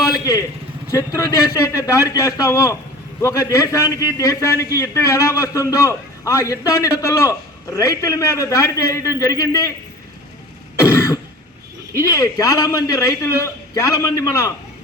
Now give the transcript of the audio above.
వాళ్ళకి శత్రు దేశం అయితే దాడి చేస్తామో, ఒక దేశానికి దేశానికి యుద్ధం ఎలా వస్తుందో ఆ యుద్ధాన్ని రైతుల మీద దాడి చేయడం జరిగింది. ఇది చాలా మంది రైతులు, చాలా మంది మన